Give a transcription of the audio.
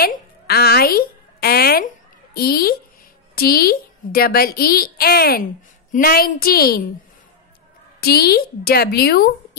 N I N E T E E N 19. T W.